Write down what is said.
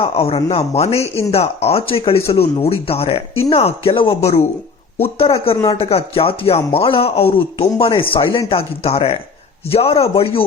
ಅವರನ್ನ ಮನೆಯಿಂದ ಆಚೆ ಕಳಿಸಲು ನೋಡಿದ್ದಾರೆ. ಇನ್ನ ಕೆಲವೊಬ್ಬರು ಉತ್ತರ ಕರ್ನಾಟಕ ಖ್ಯಾತಿಯ ಮಾಳ ಅವರು ತುಂಬಾನೇ ಸೈಲೆಂಟ್ ಆಗಿದ್ದಾರೆ. ಯಾರ ಬಳಿಯೂ.